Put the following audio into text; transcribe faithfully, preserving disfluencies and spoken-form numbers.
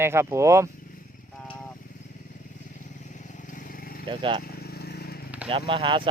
ครับผม ครับ เดี๋ยวก็ ย้ำมาหา